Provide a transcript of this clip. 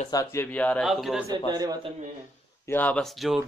साथ ये भी आ रहा है। आप किधर से प्यारे वतन में हैं? या बस जो।